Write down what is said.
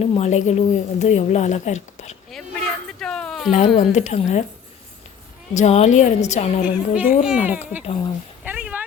மலைகளும் வந்து எவ்வளோ அழகாக இருக்குது பாருங்கள். எப்படி வந்துட்டோம்? எல்லோரும் வந்துட்டாங்க. ஜாலியாக இருந்துச்சு. ஆனால் ரொம்ப தூரம் நடக்க விட்டாங்க. இறங்கி.